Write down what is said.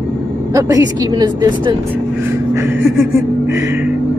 Oh, he's keeping his distance.